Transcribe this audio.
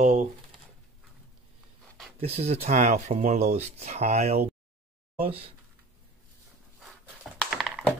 This is a tile from one of those tile.